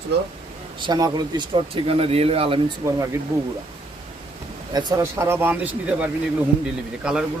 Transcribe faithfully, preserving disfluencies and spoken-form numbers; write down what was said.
ছিল শ্যামা cloth store, ঠিকানা railway আলামিন সুপার মার্কেট, বগুড়া। এছাড়া সারা বাংলাদেশ নিতে পারবেন এগুলো হোম ডেলিভারি। কালারগুলো।